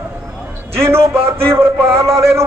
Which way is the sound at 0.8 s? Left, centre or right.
Right.